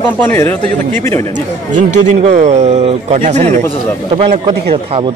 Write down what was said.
Company हेरेर त यो त केही पनि होइन नि। जुन त्यो दिनको घटना छ नि, 50,000 तपाईँलाई कतिखेर थाहा भयो?